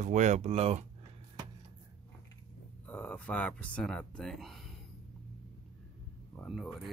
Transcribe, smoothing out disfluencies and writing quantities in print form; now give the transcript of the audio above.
Well below 5%, I think. Well, I know it